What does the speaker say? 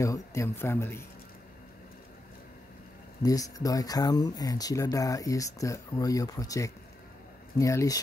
Them family. This Doi Kham and Chitlada is the royal project. Nearly.